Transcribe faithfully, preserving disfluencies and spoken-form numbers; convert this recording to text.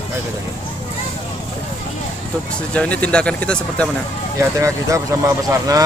Untuk sejauh ini tindakan kita seperti apa nih? Ya, tengah kita bersama Basarnas.